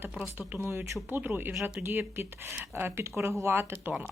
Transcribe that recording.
Просто тонуючу пудру і вже тоді підкоригувати тон.